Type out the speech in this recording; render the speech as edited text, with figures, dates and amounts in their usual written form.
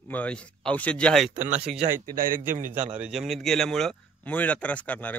औषध जे आहे, तणनाशक जे आहे ते डायरेक्ट जमिनीत जाणार आहे. जमिनीत गेल्यामुळं मुळीला त्रास करणार आहे.